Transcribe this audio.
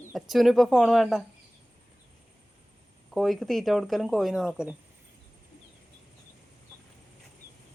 അച്ചുവിനിപ്പോൾ phone വേണ്ട. കോഴിക്ക് തീറ്റ കൊടുക്കലും കോഴിനെ നോക്കലും.